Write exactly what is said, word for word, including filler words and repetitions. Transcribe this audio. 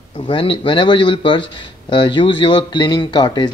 When whenever you will purge, uh, use your cleaning cartridge.